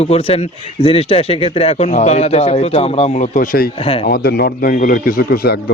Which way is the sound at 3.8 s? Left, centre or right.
Left.